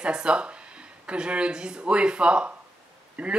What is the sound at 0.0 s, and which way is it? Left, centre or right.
Speech, centre.